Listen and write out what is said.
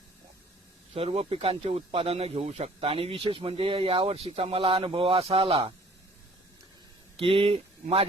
सर्व पिकांचे उत्पादनं घेऊ शकता. आणि विशेष म्हणजे यावर्षीचा मला अनुभव असा आला की माझ्या